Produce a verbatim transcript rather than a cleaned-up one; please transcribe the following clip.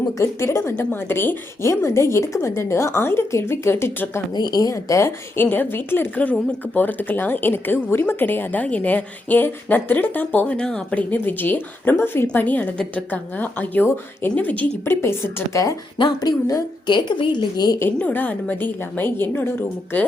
ரூமுக்கு திருட வந்த மாதிரி ஏன் வந்த, எதுக்கு வந்தேன்னு ஆயிரம் கேள்வி கேட்டுட்டு இருக்காங்க. ஏன் அத்தை, இந்த வீட்டில் இருக்கிற ரூமுக்கு போகிறதுக்கெல்லாம் எனக்கு உரிமை கிடையாதா என்ன? ஏன் நான் திருட தான் போவேனா அப்படின்னு விஜய் ரொம்ப ஃபீல் பண்ணி அழுதுட்டு இருக்காங்க. ஐயோ என்ன விஜய் இப்படி பேசிட்டு இருக்க? நான் அப்படி ஒன்று கேட்கவே இல்லையே. என்னோட அனுமதி இல்லாமல் என்னோட ரூமுக்கு.